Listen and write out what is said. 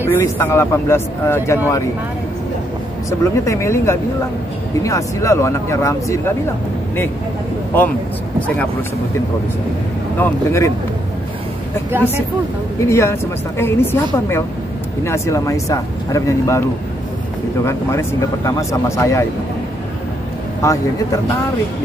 Rilis tanggal 18 Januari. Sebelumnya Teh Meli nggak bilang, ini Asila loh anaknya Ramzi, nggak bilang. Nih, Om, saya nggak perlu sebutin produser. No, Om, dengerin. Ini ya semesta. Ini siapa Mel? Ini Asila Maisa, ada penyanyi baru. Gitu kan, kemarin single pertama sama saya itu. Akhirnya tertarik.